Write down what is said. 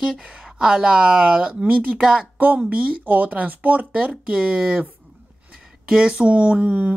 A la mítica Combi o Transporter, que es un